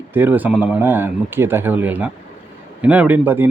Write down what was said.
தேர்வு சம்மந்தமான முக்கிய தகவல்கள் தான். என்ன அப்படின்னு பார்த்தீங்கன்னா,